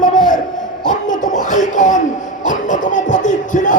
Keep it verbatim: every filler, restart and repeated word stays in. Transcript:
অন্যতম আইকন, অন্যতম প্রতীক ছিল।